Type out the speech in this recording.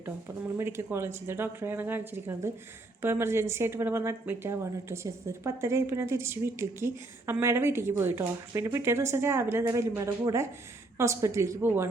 കേട്ടോ. അപ്പോൾ നമ്മൾ മെഡിക്കൽ കോളേജിലെ ഡോക്ടറെയാണ് കാണിച്ചിരിക്കുന്നത്. ഇപ്പോൾ എമർജൻസി ആയിട്ട് ഇവിടെ വന്ന് അഡ്മിറ്റ് ആവാണ് കേട്ടോ ചെയ്തത്. ഒരു 10:30 പിന്നെ തിരിച്ച് വീട്ടിലേക്ക്, അമ്മയുടെ വീട്ടിലേക്ക് പോയിട്ടോ. പിന്നെ പിറ്റേ ദിവസം രാവിലെ വലിയമ്മയുടെ കൂടെ ഹോസ്പിറ്റലിലേക്ക് പോവുകയാണ്.